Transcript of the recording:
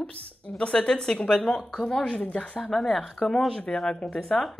Oups. Dans sa tête, c'est complètement comment je vais dire ça à ma mère? Comment je vais raconter ça?